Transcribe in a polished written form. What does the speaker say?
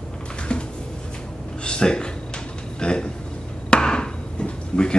Stick that we can.